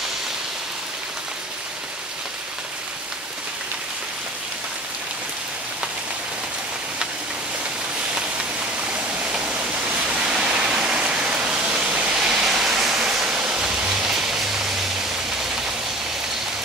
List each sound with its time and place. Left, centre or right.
8.8 s waterfall: centre